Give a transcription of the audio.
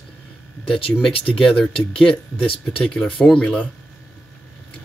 that you mix together to get this particular formula.